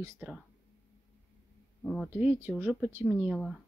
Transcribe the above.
Быстро. Вот, видите, уже потемнело.